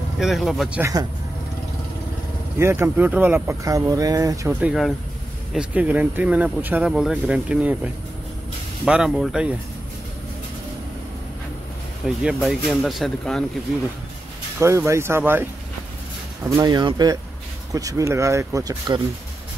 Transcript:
ये देख लो बच्चा, ये कंप्यूटर वाला पखा बोल रहे हैं, छोटी गाड़ी। इसकी गारंटी मैंने पूछा था, बोल रहे गारंटी नहीं है कोई, 12 वोल्ट ही है। तो ये भाई के अंदर से दुकान की व्यू देखो, कोई भाई साहब आए अपना यहाँ पे कुछ भी लगाए, कोई चक्कर नहीं।